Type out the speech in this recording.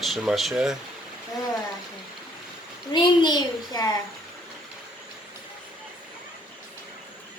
Trzyma się. Zmienił się.